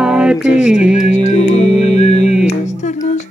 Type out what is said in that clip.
Please.